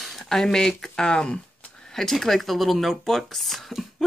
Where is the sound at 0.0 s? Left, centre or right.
Centre.